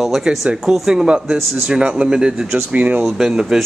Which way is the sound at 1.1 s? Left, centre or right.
Right.